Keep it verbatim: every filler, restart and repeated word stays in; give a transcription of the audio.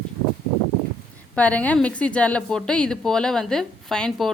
பாருங்கள், மிக்சி ஜாரில் போட்டு இது போல் வந்து ஃபைன் பவுடர்.